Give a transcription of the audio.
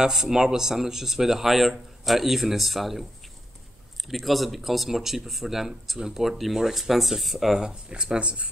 Have marble assemblages with a higher evenness value, because it becomes more cheaper for them to import the more expensive.